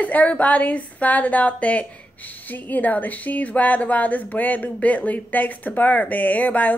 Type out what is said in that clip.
Everybody's finding out that she, you know, that she's riding around this brand new Bentley thanks to Birdman. Everybody.